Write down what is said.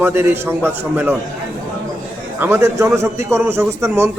আমাদের এই সংবাদ সম্মেলন। আমাদের জনশক্তি কর্মসংস্থান।